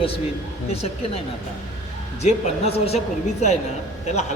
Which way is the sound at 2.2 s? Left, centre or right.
Left.